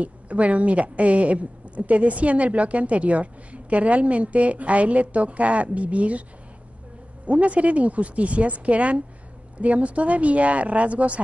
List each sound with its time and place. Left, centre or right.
0.0 s a woman's voice: right
7.2 s a woman's voice: right